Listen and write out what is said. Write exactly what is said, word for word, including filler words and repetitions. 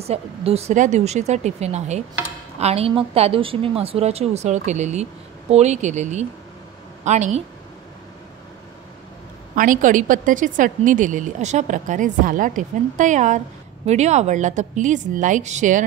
दुसऱ्या दिवशीचा टिफिन आहे आणि मग त्या दिवशी मी मसुराची उसळ केलेली, पोळी केलेली आणि आणि कढीपत्त्याची चटणी दिलेली. अशा प्रकारे झाला टिफिन तयार. व्हिडिओ आवडला तर please like, share.